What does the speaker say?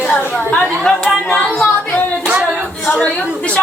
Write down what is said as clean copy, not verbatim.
Hadi öpenler böyle dışarı alayım. Dışarı.